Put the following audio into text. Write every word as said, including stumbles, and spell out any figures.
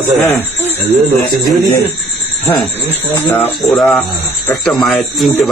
হ্যাঁ হ্যাঁ, তা ওরা একটা মায়ের তিনটে।